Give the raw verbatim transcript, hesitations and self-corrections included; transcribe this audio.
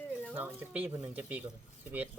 น้องจะปีผู้หนึ่งจะปีกว่าสิบเอ็ด